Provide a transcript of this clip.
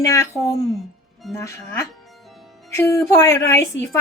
นาคมนะคะ คือพลอยไรสีฟ้า